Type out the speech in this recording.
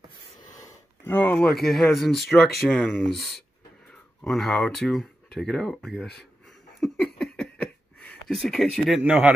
Oh, look, it has instructions on how to take it out, I guess. Just in case you didn't know how